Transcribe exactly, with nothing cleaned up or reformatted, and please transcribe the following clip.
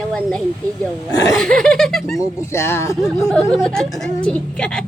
one ninety, jowa. Tumubo siya. Chika.